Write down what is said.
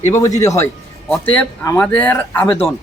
এভাবে যদি হয়, অতএব আমাদের আবেদন।